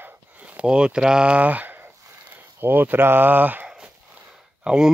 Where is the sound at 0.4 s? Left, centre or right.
Right.